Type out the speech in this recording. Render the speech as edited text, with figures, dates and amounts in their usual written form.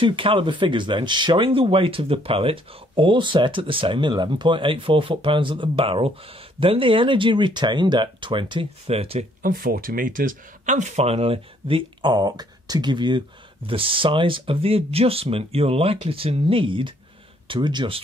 Two caliber figures then, showing the weight of the pellet, all set at the same 11.84 foot-pounds at the barrel, then the energy retained at 20, 30 and 40 meters, and finally the arc to give you the size of the adjustment you're likely to need to adjust.